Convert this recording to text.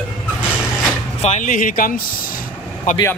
Finally he comes. अभी हम।